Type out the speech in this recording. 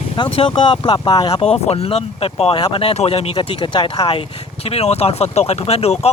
นักท่องเที่ยวก็ปรับปรายครับเพราะว่าฝนเริ่มไปปล่อยๆครับอันแน่ทัวร์ยังมีกระจิกกระจายถ่ายคลิปวิดีโอตอนฝนตกให้เพื่อนๆดูก็